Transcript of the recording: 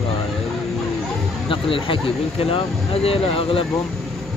نقل الحكي بالكلام، هذيلا أغلبهم.